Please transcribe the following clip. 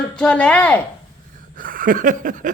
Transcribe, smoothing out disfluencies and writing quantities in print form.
চলে।